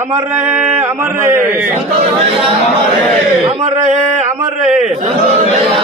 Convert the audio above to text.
अमर रहे, अमर रहे, अमर रहे, अमर रहे.